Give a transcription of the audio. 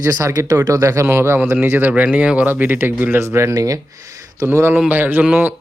যে সার্কিটটা ওইটাও দেখানো হবে, আমাদের নিজেদের ব্র্যান্ডিংয়ে করা, বিডিটেক বিল্ডার্স ব্র্যান্ডিংয়ে। তো নূর আলম ভাইয়ের জন্য।